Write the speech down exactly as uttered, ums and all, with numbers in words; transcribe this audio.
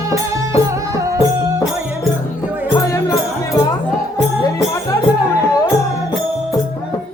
ఏమి రా సుగ్రీవా? ఏమి మాట్లాడుతున్నావు నువ్వు?